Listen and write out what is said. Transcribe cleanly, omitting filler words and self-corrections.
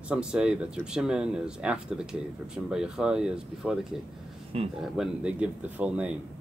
Some say that Reb Shimon is after the cave, Reb Shimon Bar Yochai is before the cave, when they give the full name.